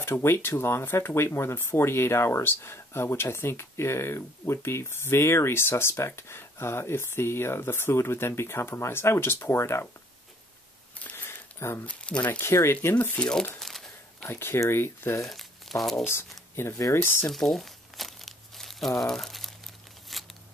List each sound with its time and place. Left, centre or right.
0.0 s speech: left
11.1 s a sound: left
11.8 s speech: left
12.2 s speech: left
12.9 s speech: left
13.3 s speech: centre
14.2 s speech: left
17.3 s crumpling: centre
20.1 s a sound: centre